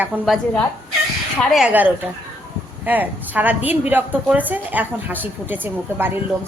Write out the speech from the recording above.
এখন বাজে রাত 11:30। হ্যাঁ, সারাদিন বিরক্ত করেছে, এখন হাসি ফুটেছে মুখে বাড়ির লোক।